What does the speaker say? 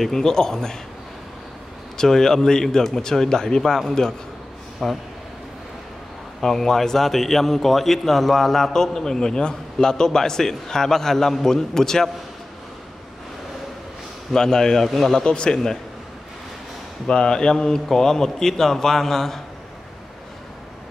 Cũng có ổn này, chơi âm ly cũng được mà chơi đẩy vi ba cũng được. Đó. Ngoài ra thì em có ít loa la top nữa mọi người nhé. La top bãi xịn, 2 bát 25 4 4 chép. Loại này cũng là la top xịn này. Và em có một ít vang.